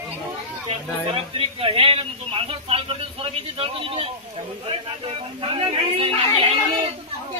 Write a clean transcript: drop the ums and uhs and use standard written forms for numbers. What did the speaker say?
हे आहे ना, तो माणसाला चाल करते, सरप येते जळकन इकडे. आहे म्हणून.